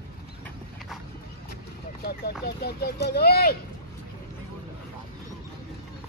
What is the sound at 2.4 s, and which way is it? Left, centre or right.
Speech, left.